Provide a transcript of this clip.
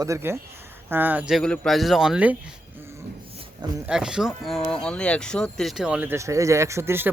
ওদেরকে যেগুলো প্রাইস হচ্ছে অনলি 130 টাকা, অনলি 30 টাকা। এই যে 130 টাকা।